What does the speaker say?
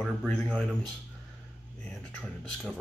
Water breathing items and trying to discover.